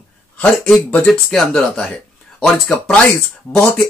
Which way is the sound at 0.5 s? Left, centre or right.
Centre.